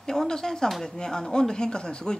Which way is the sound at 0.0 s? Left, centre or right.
Centre.